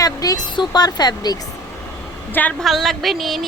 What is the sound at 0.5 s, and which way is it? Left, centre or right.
Speech, left.